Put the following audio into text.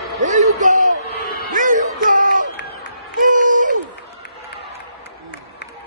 There you go. There you go. Move.